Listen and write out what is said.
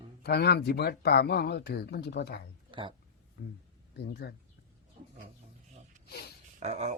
ถ้าน้ำสิเบิดป่ามองเขาถือมันสิบ่ตาย ครับ เป็นซั่น เอา